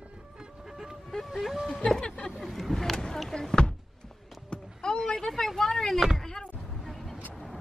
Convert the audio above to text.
Oh, I left my water in there. I had a.